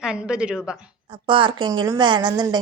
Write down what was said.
50 രൂപ. അപ്പോൾ ആർക്കെങ്കിലും വേണമെന്നുണ്ടെങ്കിൽ.